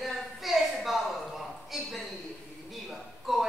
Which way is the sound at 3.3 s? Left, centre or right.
Centre.